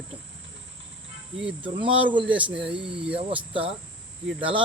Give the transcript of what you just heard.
ఈ దుర్మార్గులు చేసిన ఈ వ్యవస్థ, ఈ.